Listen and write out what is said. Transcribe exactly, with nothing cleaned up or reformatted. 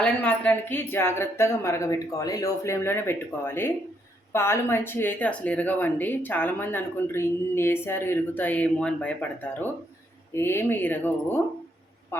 పాలను మాత్రానికి జాగ్రత్తగా మరగబెట్టుకోవాలి, లో ఫ్లేమ్లోనే పెట్టుకోవాలి. పాలు మంచివి అయితే అసలు ఇరగవండి. చాలామంది అనుకుంటారు ఇన్ని వేసారు ఇరుగుతాయేమో అని భయపడతారు. ఏమి ఇరగవు.